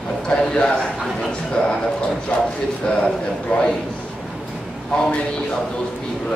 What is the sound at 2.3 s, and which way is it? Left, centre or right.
Speech, left.